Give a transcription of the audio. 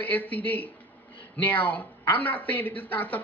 an STD. Now, I'm not saying that this is not something.